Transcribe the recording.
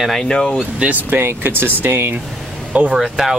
And I know this bank could sustain over 1,000.